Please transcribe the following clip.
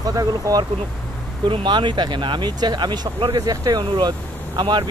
কথাগুলো কওয়ার কোনো মানই থাকে না। আমি সকলর গেছে একটাই অনুরোধ, আমার।